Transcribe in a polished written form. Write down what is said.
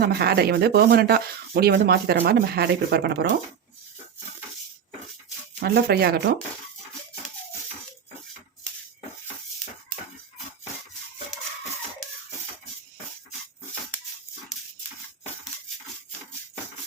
நம்ம hair dye வந்து பெர்மனெண்ட்டாக முடியை வந்து மாற்றி தர மாதிரி நம்ம hair dye prepare பண்ண போகிறோம். நல்லா ஃப்ரை ஆகட்டும்.